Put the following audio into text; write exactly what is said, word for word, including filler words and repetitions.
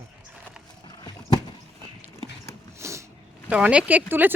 তো অনেক কেক তুলেছো।